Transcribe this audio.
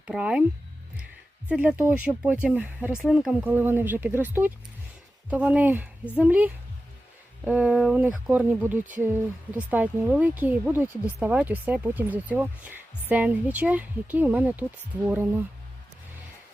Prime. Це для того, щоб потім рослинкам, коли вони вже підростуть, то вони з землі, у них корні будуть достатньо великі і будуть доставати усе потім з цього сендвіча, який у мене тут створено.